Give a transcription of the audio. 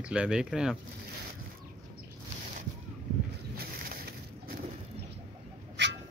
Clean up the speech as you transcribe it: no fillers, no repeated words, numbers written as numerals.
निकला है, देख रहे हैं आप।